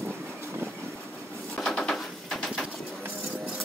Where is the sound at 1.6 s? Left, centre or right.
Centre.